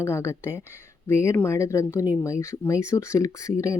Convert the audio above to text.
ಆಗುತ್ತೆ. ವೇರ್ ಮಾಡಿದ್ರಂತೂ ನೀವು ಮೈಸೂರು ಸಿಲ್ಕ್ ಸೀರೆ.